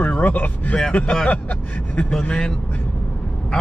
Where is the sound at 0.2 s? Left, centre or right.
Left.